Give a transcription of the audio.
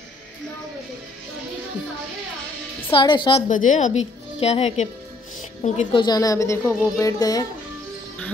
7:30 बजे। अभी क्या है कि अंकित को जाना है। अभी देखो वो बैठ गए।